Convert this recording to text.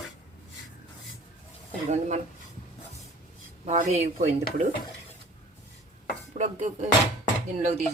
ఇదిగోండి, మనం బాగా వేగిపోయింది. ఇప్పుడు గిన్నెలోకి.